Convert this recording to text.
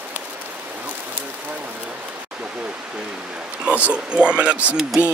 The whole thing. I'm also warming up some beans.